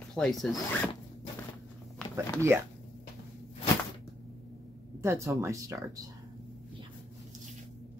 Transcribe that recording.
Places. But yeah, that's all my starts. Yeah.